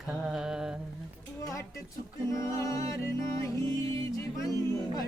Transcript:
वाट चुकणार नाही जीवन.